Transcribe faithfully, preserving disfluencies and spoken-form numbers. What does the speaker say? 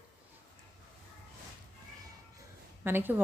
మనకి.